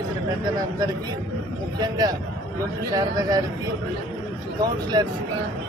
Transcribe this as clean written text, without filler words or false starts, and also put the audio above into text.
పెద్దలందరికీ, ముఖ్యంగా గొంతు శారద గారికి, కౌన్సిలర్స్కి.